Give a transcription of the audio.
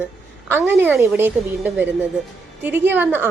അങ്ങനെയാണ് ഇവിടേക്ക് വീണ്ടും വരുന്നത്. തിരികെ വന്ന.